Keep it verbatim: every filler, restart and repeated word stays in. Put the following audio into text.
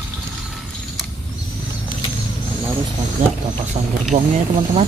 Baru selanjutnya kita pasang gerbongnya ya teman-teman.